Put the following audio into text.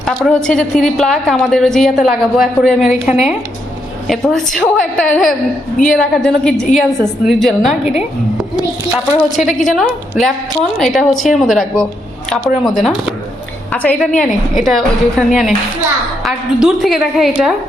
তারপরে হচ্ছে যে 3 প্লাক আমাদের ওই যে ইয়াতে লাগাবো অ্যাকোয়ারিয়ামের এখানে। এরপর হচ্ছে ও একটা ইয়ে রাখার জন্য কি ইয়ে আনছে, লিপজেল না কি রে? তারপরে হচ্ছে এটা কি যেন ল্যাপথন, এটা হচ্ছে এর মধ্যে রাখবো, কাপড়ের মধ্যে না। আচ্ছা এটা নিয়ে নে, এটা ওই যে ওখানে নিয়ে নে। আর দূর থেকে দেখা এটা।